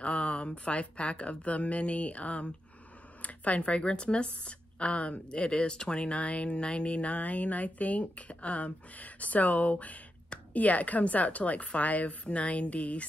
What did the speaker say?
5-pack of the mini fine fragrance mists. It is $29.99, I think. So yeah, it comes out to like $5.90.